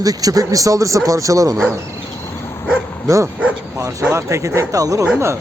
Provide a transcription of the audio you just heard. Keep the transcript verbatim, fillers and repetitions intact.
Köpek bir saldırsa parçalar onu ha. Ne? Parçalar teke tek de alır onu da.